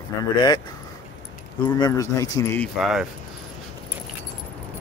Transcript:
Remember that? Who remembers 1985?